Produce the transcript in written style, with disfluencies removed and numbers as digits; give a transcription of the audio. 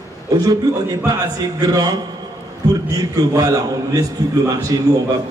Aujourd'hui, on n'est pas assez grand pour dire que voilà, on nous laisse tout le marché, nous on va.